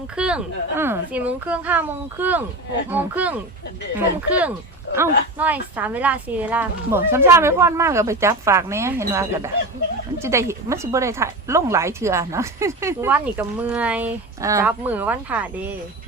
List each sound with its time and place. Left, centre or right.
0.2 s speech: centre
4.9 s a sound: left
5.4 s speech: centre